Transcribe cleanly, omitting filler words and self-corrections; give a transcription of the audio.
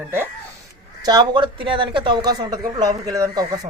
అంటే చేప కూడా తినేదానికి అయితే అవకాశం ఉంటుంది కాబట్టి లోపలికి వెళ్ళేదానికి అవకాశం.